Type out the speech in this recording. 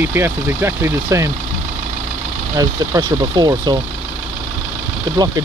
DPF is exactly the same as the pressure before, so the block of